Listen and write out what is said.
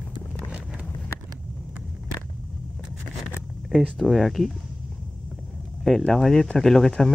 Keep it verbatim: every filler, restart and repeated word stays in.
Esto de aquí es la ballesta, que es lo que está en